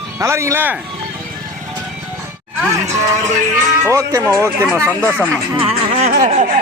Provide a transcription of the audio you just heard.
நல்லா இருக்கீங்களா? ஓகேம்மா, ஓகேம்மா, சந்தோஷம்மா.